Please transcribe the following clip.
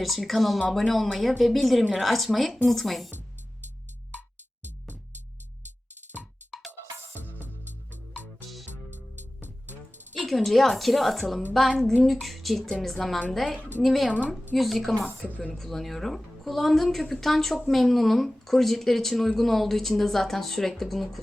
İçin kanalıma abone olmayı ve bildirimleri açmayı unutmayın. İlk önce yağ kiri atalım. Ben günlük cilt temizlememde Nivea'nın yüz yıkama köpüğünü kullanıyorum. Kullandığım köpükten çok memnunum. Kuru ciltler için uygun olduğu için de zaten sürekli bunu